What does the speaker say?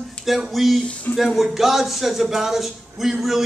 That what God says about us, we really